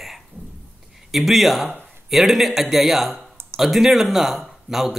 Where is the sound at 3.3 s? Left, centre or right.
Right.